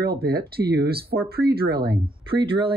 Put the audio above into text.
Drill bit to use for pre-drilling. Pre-drilling.